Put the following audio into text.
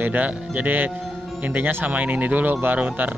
Beda. Jadi intinya samain ini dulu, baru ntar.